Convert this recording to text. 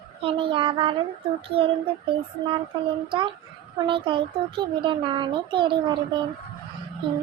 என்னை யாராவது தூக்கி எறிந்து பேசினார்கள் என்றால் உன்னை கை தூக்கி விட நானே தேடி வருவேன்.